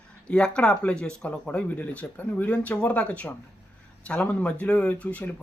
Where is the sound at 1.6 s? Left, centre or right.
Left.